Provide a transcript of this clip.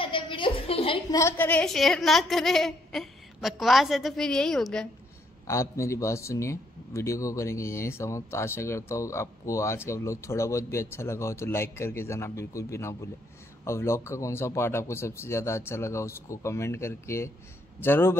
Video को like ना करे, शेयर ना करे, बकवास है तो फिर यही होगा। आप मेरी बात सुनिए, वीडियो को करेंगे यहीं समाप्त। आशा करता हूँ आपको आज का व्लॉग थोड़ा बहुत भी अच्छा लगा हो तो लाइक करके जाना बिल्कुल भी ना भूले। और व्लॉग का कौन सा पार्ट आपको सबसे ज़्यादा अच्छा लगा उसको कमेंट करके ज़रूर।